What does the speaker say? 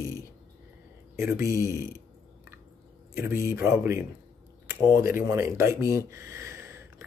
It'll be probably, oh, they didn't want to indict me.